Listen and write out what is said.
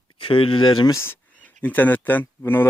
Köylülerimiz internetten buna.